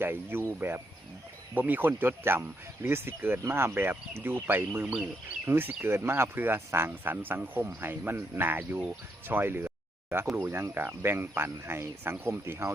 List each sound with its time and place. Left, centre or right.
0.0 s speech: right